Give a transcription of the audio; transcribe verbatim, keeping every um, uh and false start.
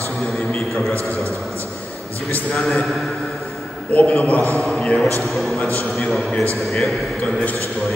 Sumnjali i mi kao gradski zastupnici. S druge strane, obnova je očito problematična bila u G S K G-u, to je nešto što